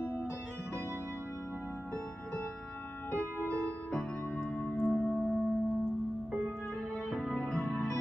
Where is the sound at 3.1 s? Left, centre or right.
Left.